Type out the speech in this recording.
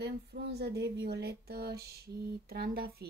Avem frunză de violetă și trandafir.